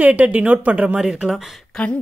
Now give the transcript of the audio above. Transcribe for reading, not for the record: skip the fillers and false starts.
டேட்டை டினோட் பண்ணுற மாதிரி இருக்கலாம்.